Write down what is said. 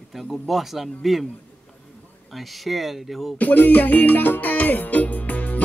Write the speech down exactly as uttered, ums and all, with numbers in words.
It a go bust and beam and share the hope. When me a healer, hey.